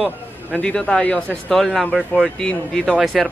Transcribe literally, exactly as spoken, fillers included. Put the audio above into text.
Nandito tayo sa stall number fourteen dito kay Sir.